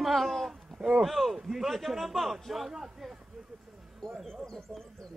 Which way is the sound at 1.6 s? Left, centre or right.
Centre.